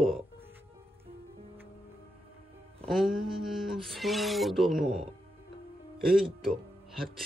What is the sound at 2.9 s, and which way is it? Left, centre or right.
Speech, centre.